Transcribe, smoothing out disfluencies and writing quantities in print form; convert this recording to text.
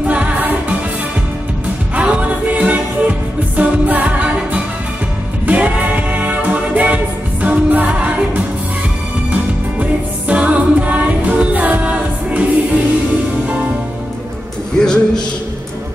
I wanna feel like here with somebody. Yeah, I wanna dance with somebody. With somebody who loves me. Uwierzysz?